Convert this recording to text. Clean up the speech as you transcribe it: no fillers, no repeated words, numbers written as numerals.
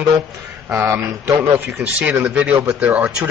Don't know if you can see it in the video, but there are two